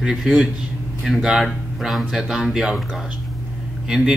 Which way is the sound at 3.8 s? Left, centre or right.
Centre.